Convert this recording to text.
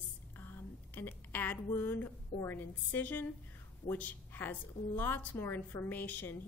An add wound or an incision, which has lots more information.